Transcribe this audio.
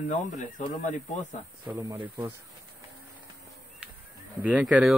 Nombre, solo mariposa. Solo mariposa. Bien, querido.